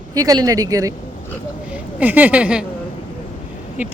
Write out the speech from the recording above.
ഈ കല്ലിന്റെ അടിയിൽ കയറി.